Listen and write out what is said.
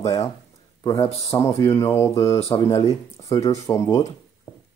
There. Perhaps some of you know the Savinelli filters from wood.